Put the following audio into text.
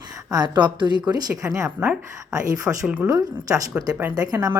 টব তৈরি করে সেখানে আপনার এই ফসলগুলো চাষ করতে পারেন। দেখেন আমার।